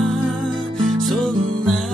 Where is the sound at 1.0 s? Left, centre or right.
Centre.